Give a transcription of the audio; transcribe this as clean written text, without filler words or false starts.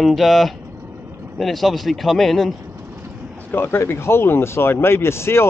And then it's obviously come in and it's got a great big hole in the side. Maybe a seal